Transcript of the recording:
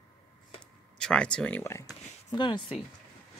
Try to anyway. I'm going to see.